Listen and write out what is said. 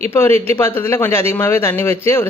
இப்போ ஒரு இட்லி பாத்திரத்தில் கொஞ்சம் அதிகமாகவே தண்ணி வச்சு ஒரு